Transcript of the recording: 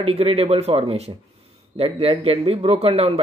Degradable formation that can be broken down by.